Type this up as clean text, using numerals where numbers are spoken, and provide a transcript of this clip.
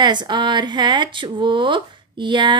S, RHO.